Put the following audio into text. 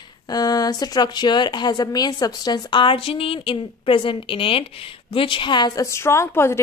Structure has a main substance arginine present in it, which has a strong positive